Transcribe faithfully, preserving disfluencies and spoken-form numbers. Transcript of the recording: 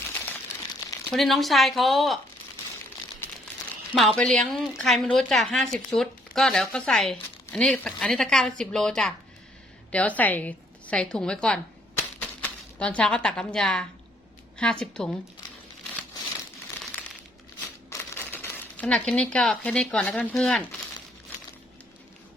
วันนี้น้องชายเขา เหมาไปเลี้ยงใครไม่รู้จ้ะห้าสิบชุด ก็เดี๋ยวก็ใส่ อันนี้ อันนี้ตะกร้าละสิบโลจ้ะ เดี๋ยวใส่ใส่ถุงไว้ก่อน ตอนเช้าก็ตักน้ำยา ห้าสิบถุง สำหรับแค่นี้ก็แค่นี้ก่อนนะเพื่อนๆ